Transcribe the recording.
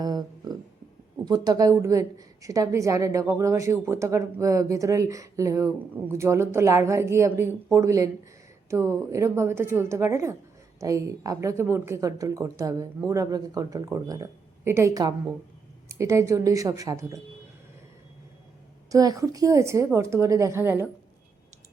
উপত্যকায় উঠবেন সেটা আপনি জানেন না, কখন আবার সেই উপত্যকার ভেতরে জ্বলন্ত লার্ভায় গিয়ে আপনি পড়লেন। তো এরমভাবে তো চলতে পারে না। তাই আপনাকে মনকে কন্ট্রোল করতে হবে, মন আপনাকে কন্ট্রোল করবে না। এটাই কাম্য, এটার জন্যই সব সাধনা। তো এখন কি হয়েছে, বর্তমানে দেখা গেল।